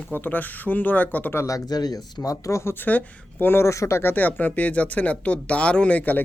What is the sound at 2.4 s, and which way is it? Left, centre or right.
Speech, left.